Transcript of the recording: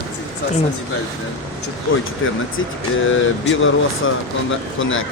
Це Санібель, ой, 14. Біла Роса Конект.